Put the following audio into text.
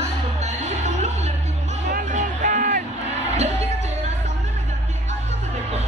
बोलता है, लेकिन तुम लोग लड़की को माँ बोलता है। लड़की का चेहरा सामने में जाके अच्छा से देखो।